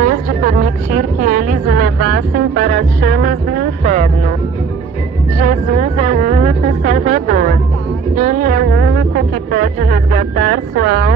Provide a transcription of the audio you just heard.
Vez de permitir que eles o levassem para as chamas do inferno. Jesus é o único Salvador. Ele é o único que pode resgatar sua alma.